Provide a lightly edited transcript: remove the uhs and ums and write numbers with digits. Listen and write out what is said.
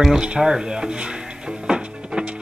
Bring those tires out.